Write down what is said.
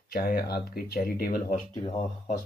चाहे आपके चैरिटेबल।